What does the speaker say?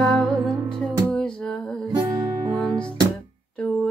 Thousand two is us, one slipped away.